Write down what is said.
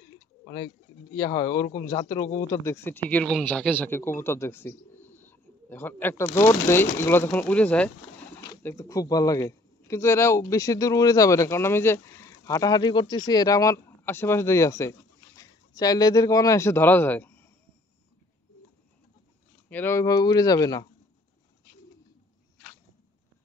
অনেক ইয়া হয়, ওরকম জাতেরও কবুতর দেখছি, ঠিক এরকম ঝাঁকে ঝাঁকে কবুতর দেখছি। এখন একটা দৌড় দেই, এগুলো যখন উড়ে যায় দেখতে খুব ভালো লাগে। কিন্তু এরা বেশি দূর উড়ে যাবে না, কারণ আমি যে হাঁটাহাঁটি করতেছি এরা আমার আশেপাশে দিয়ে আছে, চাইলে এদেরকে অনায়াসে ধরা যায়, এরা ওইভাবে উড়ে যাবে না।